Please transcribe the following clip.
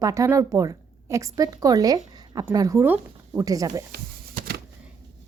পাঠানোর পর এক্সপেক্ট করলে আপনার হুরুপ উঠে যাবে।